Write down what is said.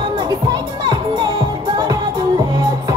살든 말든 내버려둘래.